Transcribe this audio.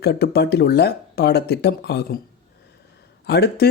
கட்டுப்பாட்டில் உள்ள பாடத்திட்டம் ஆகும். அடுத்து.